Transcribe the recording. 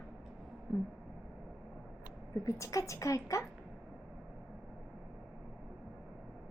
응. 루비 치카치카 할까?